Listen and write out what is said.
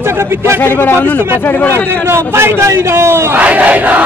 पछाडिबाट आउनु न, पछाडिबाट। पाइँदैन।